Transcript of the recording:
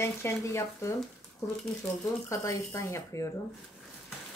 Ben kendi yaptığım, kurutmuş olduğum kadayıftan yapıyorum.